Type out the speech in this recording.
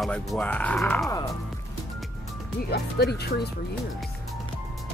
Like, wow. Yeah. I studied trees for years.